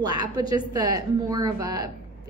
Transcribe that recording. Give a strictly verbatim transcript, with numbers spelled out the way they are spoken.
Flap, but just the more of a